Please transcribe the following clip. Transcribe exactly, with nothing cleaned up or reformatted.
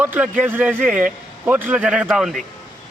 కోర్టులో కేసులు వేసి కోర్టులో జరుగుతూ ఉంది.